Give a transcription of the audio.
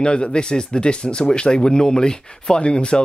Know that this is the distance at which they were normally finding themselves.